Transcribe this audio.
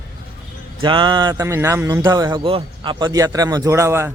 જ્યાં તમે નામ નોંધાવે હગો આ પદયાત્રામાં જોડાવા.